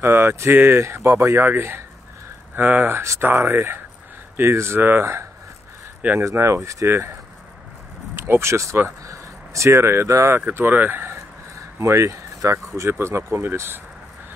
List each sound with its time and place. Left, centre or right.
0.0 s speech: right
1.3 s speech: right
6.1 s speech: right
8.2 s speech: right
10.4 s speech: right
11.8 s speech: right
12.9 s speech: right